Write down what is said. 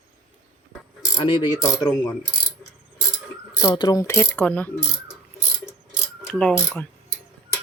อันนี้เดี๋ยวจะต่อตรงก่อน ต่อตรง test ก่อนเนาะ ลองก่อน